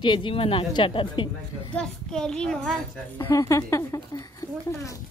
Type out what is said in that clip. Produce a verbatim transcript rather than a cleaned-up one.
KG में नाक चाटा थे। दस केजी में।